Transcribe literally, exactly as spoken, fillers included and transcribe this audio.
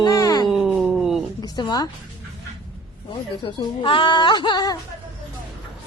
Gusto mo? Oh, susubo. Ah!